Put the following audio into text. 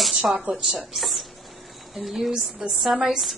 Chocolate chips and use the semi.